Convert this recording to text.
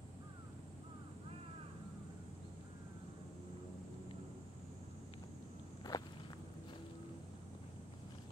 (no speech)